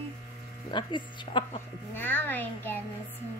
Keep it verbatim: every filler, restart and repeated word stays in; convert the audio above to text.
Nice job. Now I'm gonna sing.